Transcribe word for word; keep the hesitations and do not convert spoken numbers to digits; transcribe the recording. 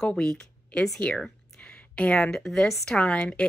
Week is here. And this time it